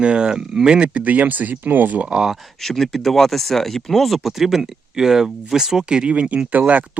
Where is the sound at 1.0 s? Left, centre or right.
Right.